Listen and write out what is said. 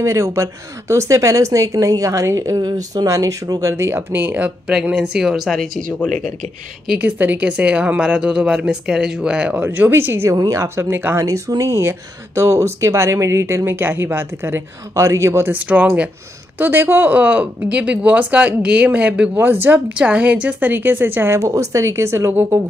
मेरे ऊपर। तो उससे पहले उसने एक नई कहानी सुनानी शुरू कर दी अपनी प्रेगनेंसी और सारी चीज़ों को लेकर के कि किस तरीके से हमारा दो दो बार मिसकैरेज हुआ है और जो भी चीज़ें हुई, आप सबने कहानी सुनी ही है, तो उसके बारे में डिटेल में क्या ही बात करें। और ये बहुत स्ट्रांग है। तो देखो ये बिग बॉस का गेम है। बिग बॉस जब चाहें, जिस तरीके से चाहें, वो उस तरीके से लोगों को।